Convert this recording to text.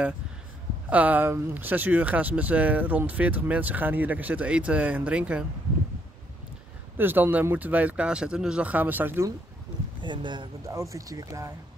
6 uur gaan ze met rond 40 mensen gaan hier lekker zitten eten en drinken. Dus dan moeten wij het klaarzetten. Dus dat gaan we straks doen. En het outfitje weer klaar.